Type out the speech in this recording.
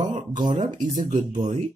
Gaurav is a good boy.